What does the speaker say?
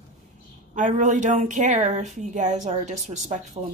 I really don't care if you guys are disrespectful.